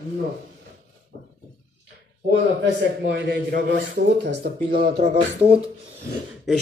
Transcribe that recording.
No. Holnap veszek majd egy ragasztót, ezt a pillanatragasztót, és